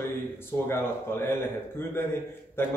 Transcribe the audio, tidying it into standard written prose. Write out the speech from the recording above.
Szolgálattal el lehet küldeni. Tegnap